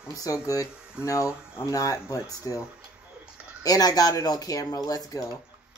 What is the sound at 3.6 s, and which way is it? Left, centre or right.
Speech, left.